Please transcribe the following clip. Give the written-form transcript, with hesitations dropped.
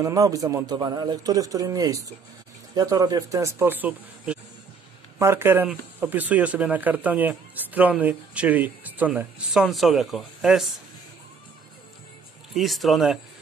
One mają być zamontowane, ale który w którym miejscu. Ja to robię w ten sposób, że markerem opisuję sobie na kartonie strony, czyli stronę ssącą jako S i stronę